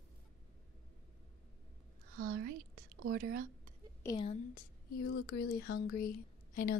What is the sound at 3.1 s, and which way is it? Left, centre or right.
Speech, right.